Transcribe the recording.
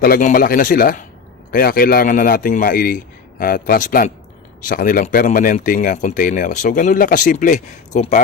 Talagang malaki na sila, kaya kailangan na nating mai-transplant sa kanilang permanenteng container. So ganun lang kasimple kung paano.